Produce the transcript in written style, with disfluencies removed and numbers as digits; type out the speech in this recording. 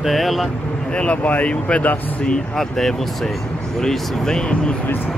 Ela, ela vai um pedacinho até você. Por isso, venha nos visitar.